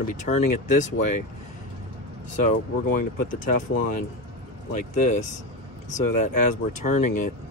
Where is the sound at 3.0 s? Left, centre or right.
Left.